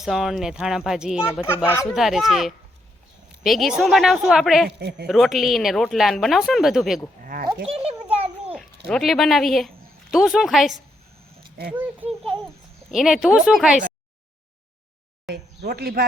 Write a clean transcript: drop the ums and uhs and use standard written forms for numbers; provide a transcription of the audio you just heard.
લસણ ને ધાણા ભાજી ને બધું બા સુધારે છે. ભેગી શું બનાવશું આપણે? રોટલી ને રોટલા ને બનાવશું ને બધું ભેગું? હા કે. રોટલી બનાવી હે. તું શું ખાઈશ? એને તું શું ખાઈશ? રોટલી.